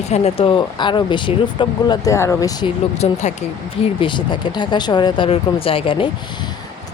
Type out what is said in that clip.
এখানে তো আরও বেশি, রুফটপগুলোতে আরও বেশি লোকজন থাকে, ভিড় বেশি থাকে। ঢাকা শহরে তো আর ওরকম জায়গা নেই।